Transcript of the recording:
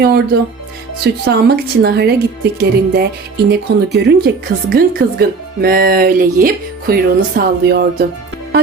Süt sağmak için ahıra gittiklerinde inek onu görünce kızgın kızgın möyleyip kuyruğunu sallıyordu.